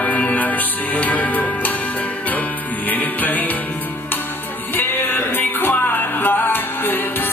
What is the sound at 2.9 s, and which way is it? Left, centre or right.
Music, left.